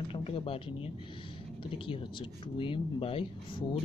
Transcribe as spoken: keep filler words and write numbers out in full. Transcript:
টার্মটাকে বাইরে নিয়ে তাহলে কী হচ্ছে two m by four.